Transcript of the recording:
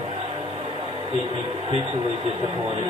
He'd be bitterly disappointed.